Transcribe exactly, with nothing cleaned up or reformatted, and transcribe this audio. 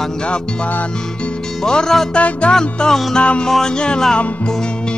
Anggapan borok tergantung namanya lampu.